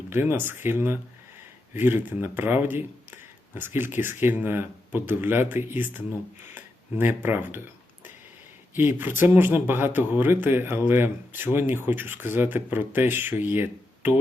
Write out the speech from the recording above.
Людина схильна вірити неправді, наскільки схильна подавляти істину неправдою. І про це можна багато говорити, але сьогодні хочу сказати про те, що є.